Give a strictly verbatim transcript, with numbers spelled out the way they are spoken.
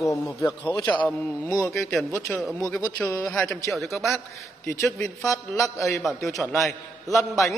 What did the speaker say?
Gồm việc hỗ trợ mua cái tiền voucher, mua cái voucher hai trăm triệu cho các bác. Thì chiếc VinFast Lux A bản tiêu chuẩn này lăn bánh.